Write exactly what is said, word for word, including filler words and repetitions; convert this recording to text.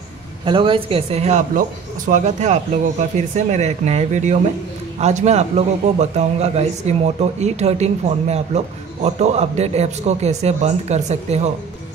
Hello guys, कैसे हैं आप लोग? स्वागत है आप लोगों का फिर से मेरे एक नए वीडियो में। आज मैं आप लोगों को बताऊंगा गाइस कि मोटो ई थर्टीन फ़ोन में आप लोग auto update apps को कैसे बंद कर सकते हो।